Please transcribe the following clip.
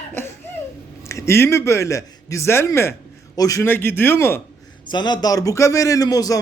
İyi mi böyle? Güzel mi? Hoşuna gidiyor mu? Sana darbuka verelim o zaman.